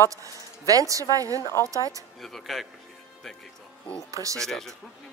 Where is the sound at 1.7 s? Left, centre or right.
Right.